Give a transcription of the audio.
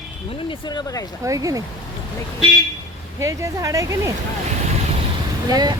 म्हणून निसर्ग बघायचा. होय की नाही? हे जे झाड आहे की नाही, हे.